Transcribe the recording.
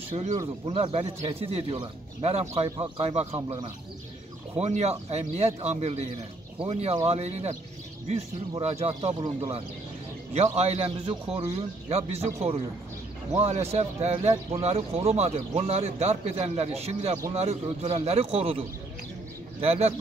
Söylüyordu. Bunlar beni tehdit ediyorlar. Meram Kaymakamlığına, Konya Emniyet Amirliğine, Konya Valiliğine bir sürü müracaatta bulundular. Ya ailemizi koruyun ya bizi koruyun. Maalesef devlet bunları korumadı. Bunları darp edenleri, şimdi de bunları öldürenleri korudu. Devlet.